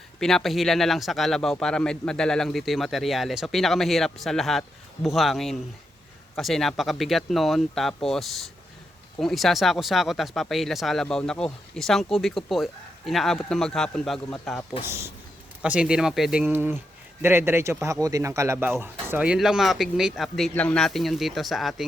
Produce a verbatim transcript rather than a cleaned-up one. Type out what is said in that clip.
Pinapahila na lang sa kalabaw para madala lang dito yung materyales. So pinakamahirap sa lahat, buhangin. Kasi napakabigat noon, tapos kung isasako-sako tapos papahila sa kalabaw, nako, isang kubiko po inaabot na maghapon bago matapos. Kasi hindi naman pwedeng dire-diretso pahakutin ng kalabaw. So yun lang mga pigmate, update lang natin yun dito sa ating